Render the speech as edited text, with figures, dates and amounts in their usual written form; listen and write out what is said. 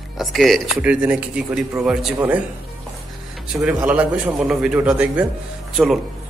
আজকে ছুটির দিনে কি কি করি প্রবাস জীবনে, আশা করি ভালো লাগবে, সম্পূর্ণ ভিডিওটা দেখবেন। চলুন।